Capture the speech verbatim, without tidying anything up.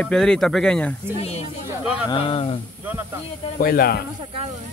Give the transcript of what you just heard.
Piedrita pequeña. Sí. Ah. Fue la.